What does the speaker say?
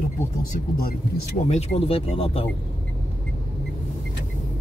Portão secundário, principalmente quando vai para Natal.